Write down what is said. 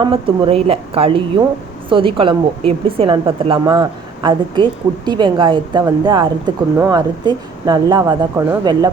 கிராமத்து முறையில் களியும் சொதி குழம்பும் எப்படி செய்யலான்னு பார்த்துடலாமா? அதுக்கு குட்டி வெங்காயத்தை வந்து அறுத்துக்கணும். அறுத்து நல்லா வதக்கணும். வெள்ளை.